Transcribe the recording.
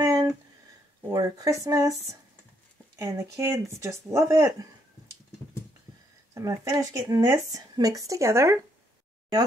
Or Christmas, and the kids just love it. So I'm going to finish getting this mixed together. I